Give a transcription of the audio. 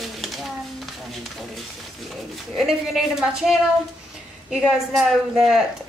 1, 20, 40, 60, 82. And if you're new to my channel, you guys know that